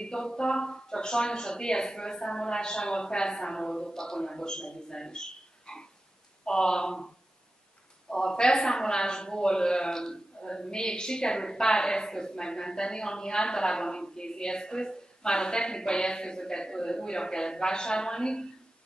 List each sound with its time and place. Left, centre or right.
0.0 s a man's voice: centre
8.1 s a man's voice: centre